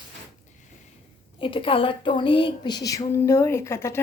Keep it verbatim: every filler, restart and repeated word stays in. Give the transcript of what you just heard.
এটা কালারটা অনেক বেশি সুন্দর এই কাঁথাটা।